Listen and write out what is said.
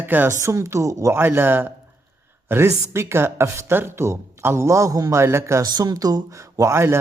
লাকা সুমতু ওয়া আলা রিজকিকা আফতারতু, আল্লাহুম্মা লাকা সুমতু ওয়া আলা।